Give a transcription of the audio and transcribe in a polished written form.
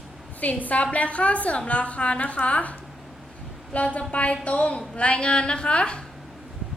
สินทรัพย์และค่าเสื่อมราคานะคะ เราจะไปตรงรายงานนะคะ